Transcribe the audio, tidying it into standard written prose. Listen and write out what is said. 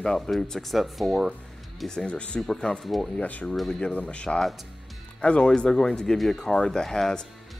About boots except for these things are super comfortable and you guys should really give them a shot. As always, they're going to give you a card that has